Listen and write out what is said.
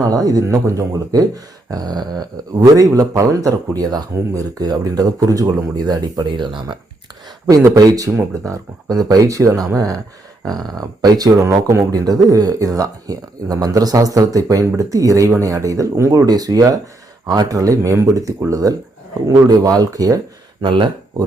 தான் இது இன்னும் கொஞ்சம் உங்களுக்கு விரைவில் பலன் தரக்கூடியதாகவும் இருக்குது அப்படின்றத புரிஞ்சு கொள்ள முடியுது அடிப்படையில் நாம். அப்போ இந்த பயிற்சியும் அப்படி தான் இருக்கும். அப்போ இந்த பயிற்சியில் நாம் பயிற்சியோட நோக்கம் அப்படின்றது இதுதான். இந்த மந்திர சாஸ்திரத்தை பயன்படுத்தி இறைவனை அடைதல், உங்களுடைய சுய ஆற்றலை மேம்படுத்தி கொள்ளுதல், உங்களுடைய வாழ்க்கையை நல்ல ஒரு